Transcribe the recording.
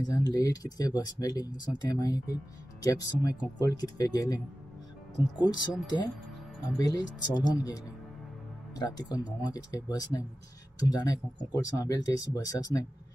जावन लेट कितके बस मेळ्ळी. हिंगसून तें मागीर कॅबसून मागीर कुंकळ्ळे कितके गेलें. कुंकळसून तें आंबेले चलोन गेलें. रातीको 9 कितके बस नाय. तुमी जाणाय कुंकळसून आंबेले तेशी बस आसनाय.